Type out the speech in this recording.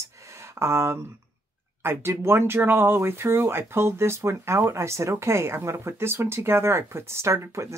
I did one journal all the way through. I pulled this one out. I said, okay, I'm going to put this one together. I started putting the